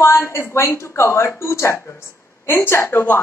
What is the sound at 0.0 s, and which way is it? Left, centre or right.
A woman's voice, left.